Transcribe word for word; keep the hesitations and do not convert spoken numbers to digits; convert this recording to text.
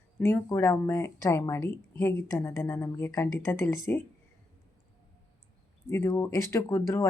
ನೀವು ಕೂಡ ಒಮ್ಮೆ ಟ್ರೈ ಮಾಡಿ ಹೇಗಿತ್ತು ಅನ್ನೋದನ್ನು ನಮಗೆ ಖಂಡಿತ ತಿಳಿಸಿ. ಇದು ಎಷ್ಟು ಕುದ್ರೂ.